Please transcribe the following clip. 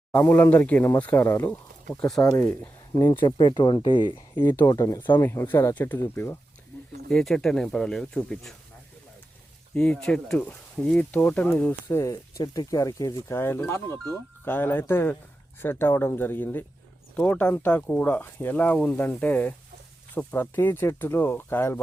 స్వాములందరికీ నమస్కారాలు. ఒకసారి నేను చెప్పేటువంటి ఈ తోటని స్వామి ఒకసారి ఆ చెట్టు చూపివా. ఏ చెట్టు అయినా పర్వాలేదు చూపించు. ఈ చెట్టు, ఈ తోటని చూస్తే చెట్టుకి అర కేజీ కాయలు అయితే సెట్ అవ్వడం జరిగింది. తోట అంతా కూడా ఎలా ఉందంటే సో ప్రతి చెట్టులో కాయలు.